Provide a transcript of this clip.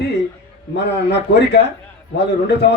నా కోరిక వాళ్ళు 2 సంవత్సరాలు.